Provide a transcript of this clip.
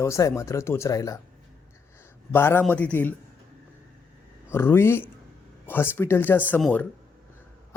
व्यवसाय मात्र तोच राहिला. बारामतीतील रुई हॉस्पिटलच्या समोर.